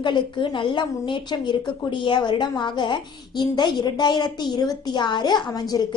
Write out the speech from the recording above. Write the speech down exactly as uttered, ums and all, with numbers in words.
பெண்களுக்கு நல்ல முன்னேற்றம் இருக்கக்கூடிய வருடமாக இந்த இரண்டாயிரத்தி இருபத்தி ஆறு அமைஞ்சிருக்கு.